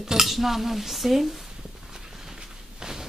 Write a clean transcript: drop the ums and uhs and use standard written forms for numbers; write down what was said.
Толщина 0,7.